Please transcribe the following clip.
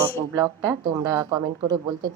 ব্লগটা তোমরা কমেন্ট করে বলতে।